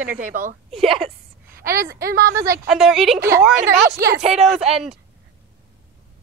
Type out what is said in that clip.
Dinner table. Yes. And Mom is like, And they're eating corn and mashed potatoes and.